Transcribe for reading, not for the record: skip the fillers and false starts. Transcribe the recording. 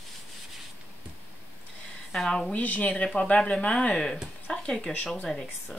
Alors oui, je viendrai probablement faire quelque chose avec ça.